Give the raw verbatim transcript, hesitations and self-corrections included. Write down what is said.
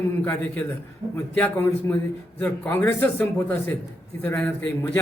म्हणून कार्य केलं. मग त्या काँग्रेसमध्ये जर काँग्रेसच संपवत असेल, तिथं राहण्यात काही मजा.